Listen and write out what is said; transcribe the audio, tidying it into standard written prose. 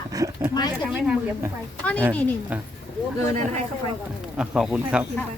ไม้ ทางไม่ทางเดี๋ยวไป อ๋อนี่นี่นี่ เออนั่นให้เข้าไป อ่ะขอบคุณครับ กินไป